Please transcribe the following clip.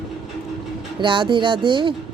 Radhe Radhe.